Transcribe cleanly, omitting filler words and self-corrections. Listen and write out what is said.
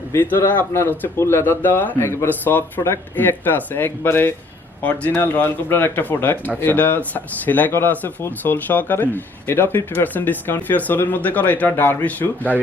ভিতরে আপনার হচ্ছে ফুল লেদার দেওয়া, একবারে সফট প্রোডাক্ট। এই একটা আছে একবারে অরিজিনাল রয়্যাল কোবরার একটা প্রোডাক্ট। এটা সেলাই করা আছে ফুল সোল সহকারে। এটা 50% ডিসকাউন্ট। ফিয়ার সোলের মধ্যে করা, এটা ডার্বি শু। ডার্বি।